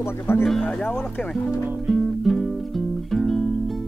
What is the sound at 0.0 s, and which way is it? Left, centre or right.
Speech, left.